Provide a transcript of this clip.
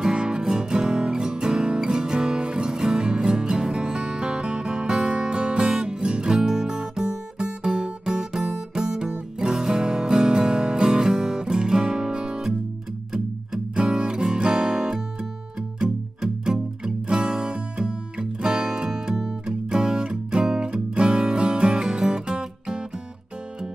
(no speech)